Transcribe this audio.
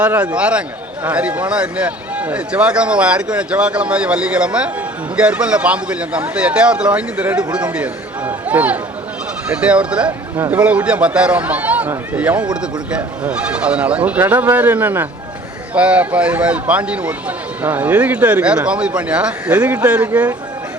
வராது. வராங்க. சரி, போனால் என்ன செவ்வாய்க்கிழமை அறுக்க, செவ்வாய்க்கிழமை வெள்ளிக்கிழமை இங்கே இருப்பேன். இல்லை பாம்பு கல்யாணம் தான். மற்ற எட்டாயிரத்தில் வாங்கி இந்த ரேட்டு கொடுக்க முடியாது. சரி. எட்டாயிரத்தில் இவ்வளோ குட்டியா 10,000 ரூபாம்மா. எவன் கொடுத்து கொடுக்க? அதனால. உங்கள் கடை பேர் என்னண்ணா? பாண்டின்னு ஓட்டு. எதுக்கிட்ட இருக்கு? வேறு கோமதி பாண்டியா. எதுக்கிட்ட இருக்கு?